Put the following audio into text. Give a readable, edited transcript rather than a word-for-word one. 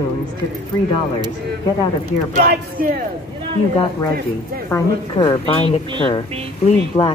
Took $3. Get out of here, Black. You got Reggie. By Nick Kerr, by Nick Kerr. Leave Black.